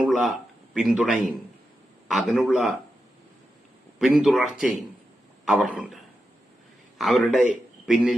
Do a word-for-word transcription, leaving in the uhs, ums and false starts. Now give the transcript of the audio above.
ഉള്ള പിന്തുണയും അതിനുള്ള പിന്തുടർച്ചയും അവർക്കുണ്ട്. അവരുടെ പിന്നിൽ.